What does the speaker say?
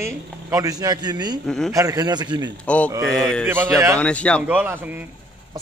Kondisinya gini, harganya segini. Oke, gitu ya, Mas, ya. siap Bang Anes, siap. Monggo langsung.